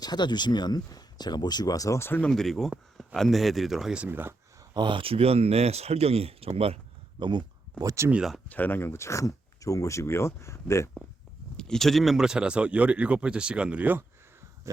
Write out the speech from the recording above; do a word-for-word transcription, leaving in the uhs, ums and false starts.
찾아주시면 제가 모시고 와서 설명드리고 안내해 드리도록 하겠습니다. 아, 주변의 설경이 정말 너무 멋집니다. 자연환경도 참 좋은 곳이고요. 네, 잊혀진 명물을 찾아서 열일곱 번째 시간으로요.